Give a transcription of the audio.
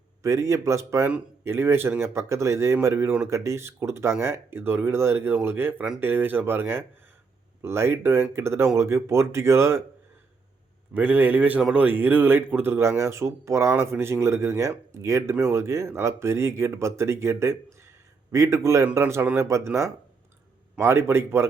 பெரிய plus point எலிவேஷனுங்க. பக்கத்தில் இதே மாதிரி வீடு ஒன்று கட்டி கொடுத்துட்டாங்க. இது ஒரு வீடு தான் இருக்குது உங்களுக்கு. ஃப்ரண்ட் எலிவேஷன் பாருங்கள். லைட்டு கிட்டத்தட்ட உங்களுக்கு போர்ட்டிகோவில் வெளியில் எலிவேஷனில் மட்டும் ஒரு 20 லைட் கொடுத்துருக்குறாங்க. சூப்பரான ஃபினிஷிங்கில் இருக்குதுங்க. கேட்டுமே உங்களுக்கு நல்லா பெரிய கேட்டு, 10 அடி கேட்டு. வீட்டுக்குள்ளே என்ட்ரன்ஸ் ஆனோடனே பார்த்தீங்கன்னா மாடிப்படிக்கு போகிற.